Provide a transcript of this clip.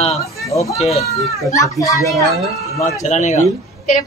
Okay. एक का 26,000 आया है। दिमाग चलाने का।